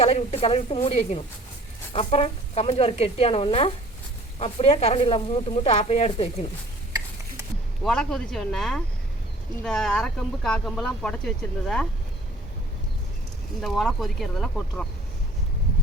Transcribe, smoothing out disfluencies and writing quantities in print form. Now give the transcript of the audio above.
கிளறி விட்டு கிளறி விட்டு மூடி வைக்கணும். அப்புறம் கம்மஞ்சோறு கெட்டியான உடனே அப்படியே கரண்டியில் மூட்டு மூட்டு ஆப்பையாக எடுத்து வைக்கணும். ஒலை கொதிச்ச உடனே இந்த அரைக்கம்பு காக்கம்பெல்லாம் புடச்சி வச்சுருந்ததா இந்த ஒலை கொதிக்கிறதெல்லாம் கொட்டுறோம்.